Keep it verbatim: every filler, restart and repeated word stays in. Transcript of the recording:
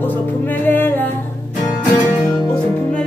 Uzophumelela, uzophumelela.